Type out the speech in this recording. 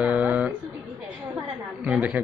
देखें।